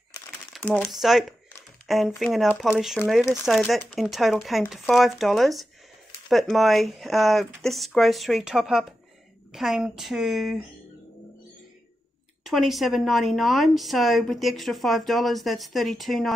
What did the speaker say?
More soap and fingernail polish remover, so that in total came to $5. But my this grocery top-up came to $27.99, so with the extra $5, that's $32.99.